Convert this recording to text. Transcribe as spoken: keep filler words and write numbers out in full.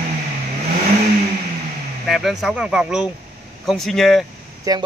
Đẹp lên sáu căn phòng luôn, không xi nhê. Trang.